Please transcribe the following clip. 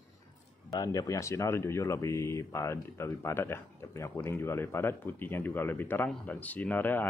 Dan dia punya sinar jujur lebih padat ya. Dia punya kuning juga lebih padat, putihnya juga lebih terang, dan sinarnya